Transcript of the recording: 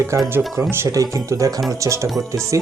কার্যক্রম সেটাই কিন্তু দেখানোর চেষ্টা করতেছি।